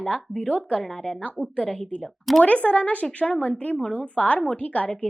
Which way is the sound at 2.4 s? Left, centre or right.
Left.